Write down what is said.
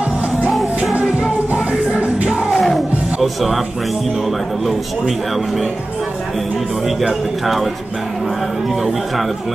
Also, I bring, you know, like a little street element, and, you know, he got the college background. You know, we kind of blend.